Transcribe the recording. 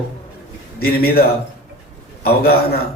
దీని మీద అవగాహన.